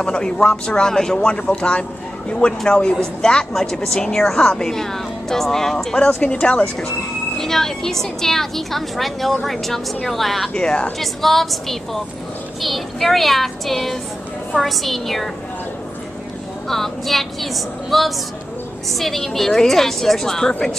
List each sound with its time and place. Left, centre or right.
0.0 s speech: centre
5.9 s speech: left
7.3 s a woman's voice: centre
10.5 s speech: centre
11.0 s a woman's voice: centre
16.6 s a woman's voice: centre